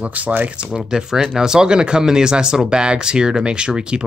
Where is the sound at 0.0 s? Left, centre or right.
Right.